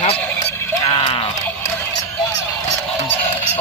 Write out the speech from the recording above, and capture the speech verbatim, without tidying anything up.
ครับ อ้าว